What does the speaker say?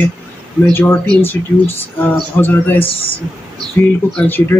Majority institutes बहुत ज़्यादा इस फील्ड को कंसिडर।